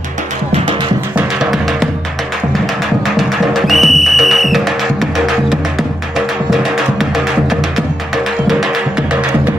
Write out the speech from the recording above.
(no speech)